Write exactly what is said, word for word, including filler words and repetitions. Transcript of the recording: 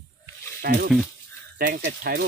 ถ่ายรูป แซงเสร็จถ่ายรูป.